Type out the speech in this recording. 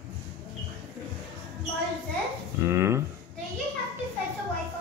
Moses, do you have to face away from